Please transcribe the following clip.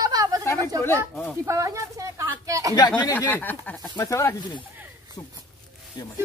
Apa Tapi boleh. Di bawahnya misalnya kakek. Enggak, gini gini. Mas Joko lagi gini. Sumpah. Iya, Mas.